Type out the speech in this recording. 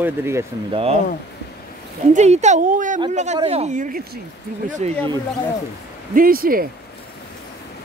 보여드리겠습니다. 이제 이따 오후에 물러가죠? 이렇게 들고 있어야지. 4시.